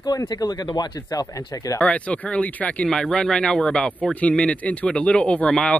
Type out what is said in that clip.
Go ahead and take a look at the watch itself and check it out. All right, so currently tracking my run right now. We're about 14 minutes into it, a little over a mile.